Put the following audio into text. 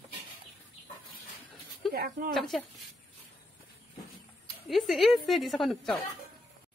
Chapcha. Isi, isi, di·sako nikjok.